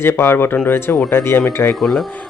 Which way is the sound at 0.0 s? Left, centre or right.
Left.